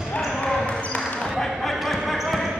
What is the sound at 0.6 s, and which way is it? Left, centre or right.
Basketball bounce, left.